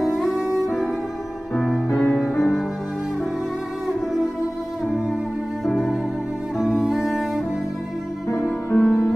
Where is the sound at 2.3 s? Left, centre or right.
Centre.